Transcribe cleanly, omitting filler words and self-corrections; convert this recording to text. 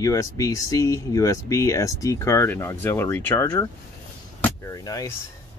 USB-C, USB, SD card, and auxiliary charger. Very nice.